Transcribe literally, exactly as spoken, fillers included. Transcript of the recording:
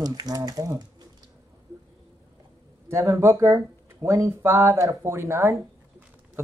Man, dang. Devin Booker, twenty-five out of forty-nine. For